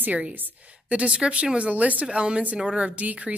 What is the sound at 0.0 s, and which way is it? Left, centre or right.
A woman's voice, right.